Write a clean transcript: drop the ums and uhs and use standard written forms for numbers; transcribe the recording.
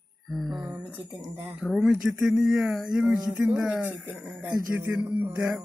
Oh, mijitin enda. Oh, mijitin iya, iya mijitin Tuh, enda. Mijitin enda. Mijitin enda.